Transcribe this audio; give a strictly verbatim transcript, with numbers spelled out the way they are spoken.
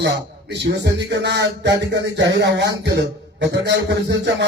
मी शिवसैनिकांना त्या ठिकाणी जाहीर आवाहन केलं पत्रकार परिषदेच्या.